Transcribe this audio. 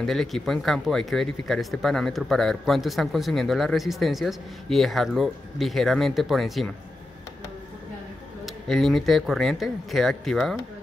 Del equipo en campo hay que verificar este parámetro para ver cuánto están consumiendo las resistencias y dejarlo ligeramente por encima. El límite de corriente queda activado.